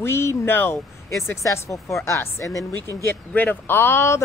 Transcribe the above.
We know is successful for us, and then we can get rid of all the